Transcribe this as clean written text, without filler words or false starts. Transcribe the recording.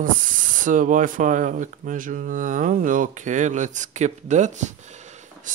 Wi-Fi measure. Okay, let's skip that.